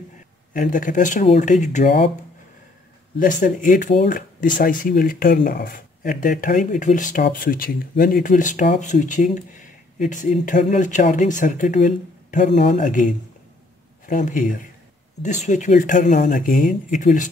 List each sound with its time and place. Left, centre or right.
0.5 s speech: left
3.2 s speech: left